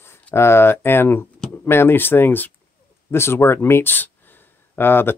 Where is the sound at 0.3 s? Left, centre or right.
Left.